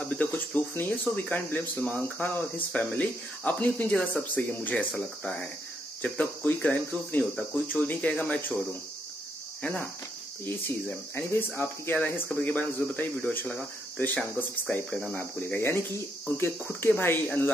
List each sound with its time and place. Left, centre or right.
0.0 s speech: centre
6.6 s speech: centre
10.4 s speech: left
15.1 s speech: left